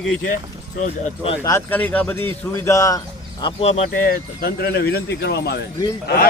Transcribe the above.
ગઈ છે. તો તાત્કાલિક આ બધી સુવિધા આપવા માટે તંત્રને વિનંતી કરવામાં આવે છે.